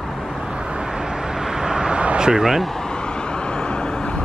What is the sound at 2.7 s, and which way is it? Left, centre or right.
Vehicle, left.